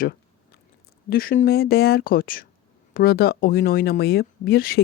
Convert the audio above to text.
Düşünmeye değer Koç. Burada oyun oynamayı bir